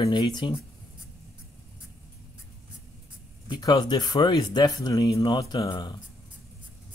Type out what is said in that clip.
Because the fur is definitely not.